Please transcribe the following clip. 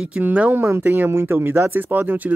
E que não mantenha muita umidade, vocês podem utilizar.